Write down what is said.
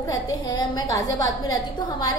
रहते हैं, मैं गाज़ियाबाद में रहती हूँ, तो हमारे।